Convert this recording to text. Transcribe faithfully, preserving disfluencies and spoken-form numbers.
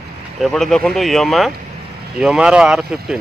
ଏପଟେ ଦେଖନ୍ତୁ ୟମା ୟମାର ଆର୍ ଫିଫ୍ଟିନ୍।